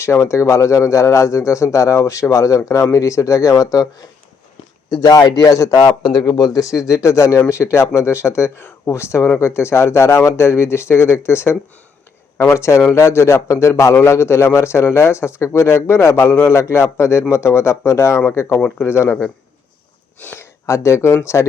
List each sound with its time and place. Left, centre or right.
0.0 s a man's voice: left
5.0 s a man's voice: left
12.5 s a man's voice: left
19.0 s speech: left
20.3 s a man's voice: left